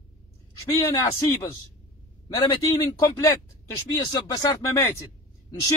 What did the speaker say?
Shpijën e Asibës, meremetimin komplet të shpijës së Besart Memecit. Në.